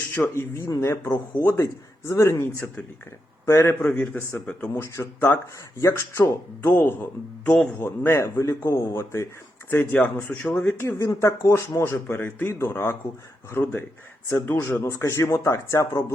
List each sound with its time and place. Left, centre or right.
0.1 s a man's voice: left
3.9 s a man's voice: left
9.6 s speech: left
10.8 s a man's voice: left
13.6 s speech: left
14.8 s a man's voice: left